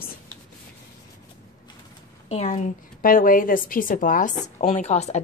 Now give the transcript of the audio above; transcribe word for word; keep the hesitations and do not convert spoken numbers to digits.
And by the way, this piece of glass only cost a